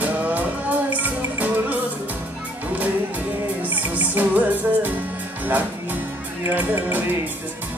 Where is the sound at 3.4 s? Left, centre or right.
Right.